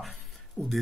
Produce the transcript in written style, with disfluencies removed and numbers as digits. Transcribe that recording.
O